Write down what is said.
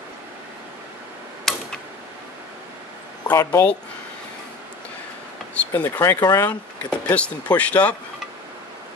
Rod bolt. Spin the crank around, get the piston pushed up.